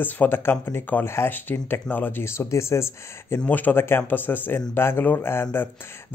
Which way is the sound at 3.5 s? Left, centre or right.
Left.